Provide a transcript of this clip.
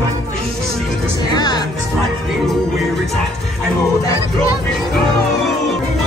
Yeah. I know where it's at. I know that glow.